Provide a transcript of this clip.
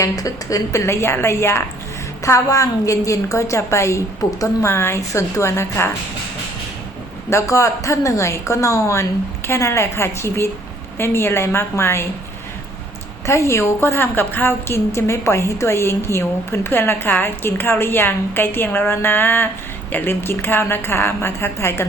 งคึกคื้นเป็นระยะระยะ ถ้าว่างเย็นๆก็จะไปปลูกต้นไม้ส่วนตัวนะคะ แล้วก็ถ้าเหนื่อยก็นอน แค่นั้นแหละค่ะชีวิตไม่มีอะไรมากมาย ถ้าหิวก็ทำกับข้าวกินจะไม่ปล่อยให้ตัวเองหิว เพื่อนๆล่ะคะ กินข้าวหรือยังใกล้เที่ยงแล้วนะ อย่าลืมกินข้าวนะคะ มาทักทายกัน